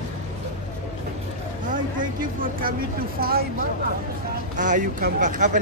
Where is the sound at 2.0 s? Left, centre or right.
Right.